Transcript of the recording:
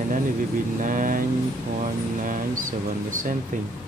And then it will be 9.97, the same thing.